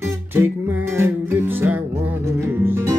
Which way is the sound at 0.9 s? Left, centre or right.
Centre.